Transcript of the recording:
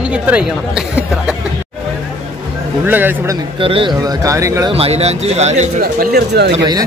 എനിക്ക് ഇത്ര ഇരിക്കണം. ഉള്ള കാശ് ഇവിടെ നിക്കറ് കാര്യങ്ങള്, മൈലാഞ്ചി കാര്യങ്ങള്. വലിയ. മൈലാഞ്ചി.